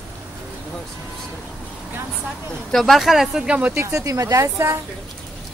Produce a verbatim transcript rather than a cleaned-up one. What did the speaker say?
טוב, בא לך לעשות גם אותי קצת עם הדסה?